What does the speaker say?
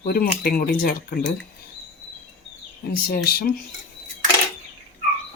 ഒരു മുട്ടയും കൂടിയും ചേർക്കുന്നുണ്ട്. അതിന് ശേഷം.